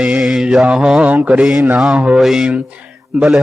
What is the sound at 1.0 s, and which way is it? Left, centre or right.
Speech, right.